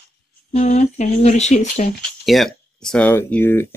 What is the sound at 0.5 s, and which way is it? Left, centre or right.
Speech, left.